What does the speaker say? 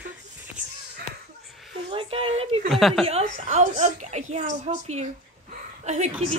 I was like, oh, let me play with you. Yeah, I'll help you. I think.